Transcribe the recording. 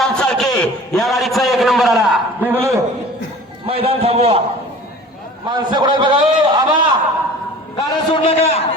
चाळके या गाडीचा एक नंबर आला. बबलू, मैदान थांबवा. माणसं कुठे बघा. ओ, आबा, गाड्या सोडल्या का?